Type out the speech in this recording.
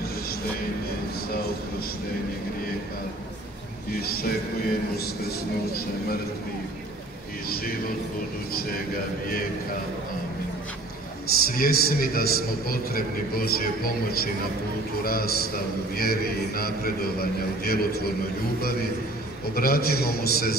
Krštenje za oproštenje grijeha, iščekujem uskrsnuće mrtvih i život budućega vijeka. Amin. Svjesni da smo potrebni Božje pomoći na putu rasta u vjeri i napredovanja u djelotvornoj ljubavi, obratimo mu se.